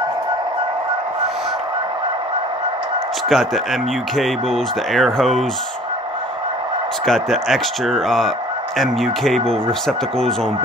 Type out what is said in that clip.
It's got the MU cables, the air hose. It's got the extra MU cable receptacles on